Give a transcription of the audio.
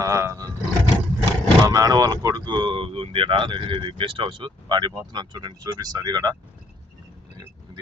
మా మేడం వాళ్ళ కొడుకు ఉంది ఇక్కడ, ఇది గెస్ట్ హౌస్. వాడికి పోతున్నాను చూడండి, చూపిస్తుంది ఇక్కడ. ఇది.